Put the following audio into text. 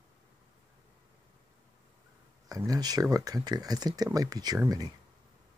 I'm not sure what country. I think that might be Germany.